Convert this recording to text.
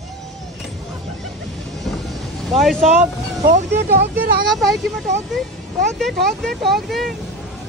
भाई साहब ठोक दी, ठोक दी, रागा बाइक में ठोक दी, ठोक दी, ठोक दी, ठोक दी।